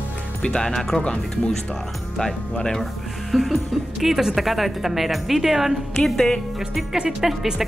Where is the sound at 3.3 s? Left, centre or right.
Centre.